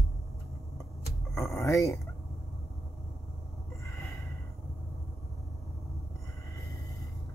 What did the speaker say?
All right.